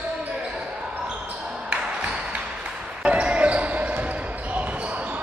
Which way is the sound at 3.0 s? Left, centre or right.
Centre.